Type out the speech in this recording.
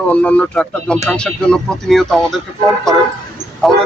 অন্যান্য ট্রাক্টর যন্ত্রাংশের জন্য প্রতিনিয়ত আমাদেরকে ফোন করেন। আমাদের।